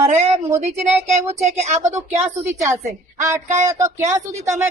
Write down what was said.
મારે મોદીજીને કહેવું છે કે આ બધું ક્યાં સુધી ચાલશે? આ અટકાયતો ક્યાં સુધી તમે?